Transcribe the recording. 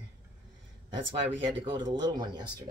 That's why we had to go to the little one yesterday.